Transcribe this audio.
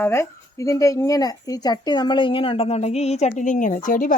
ഇതിന്റെ ഇങ്ങനെ ഈ ചട്ടി നമ്മൾ ഇങ്ങനെ ഉണ്ടെന്നുണ്ടെങ്കിൽ ഈ ചട്ടിയിൽ ഇങ്ങനെ ചെടി.